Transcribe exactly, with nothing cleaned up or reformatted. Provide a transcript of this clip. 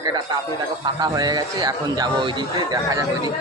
এটা তাড়াতাড়ি দেখো ফাঁকা হয়ে গেছে, এখন যাবো ওইদিকে, দেখা যাক ওইদিক।